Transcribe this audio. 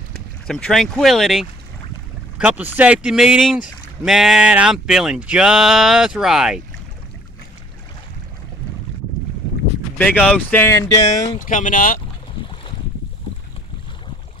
Some tranquility, a couple of safety meetings. Man, I'm feeling just right. Big old sand dunes coming up.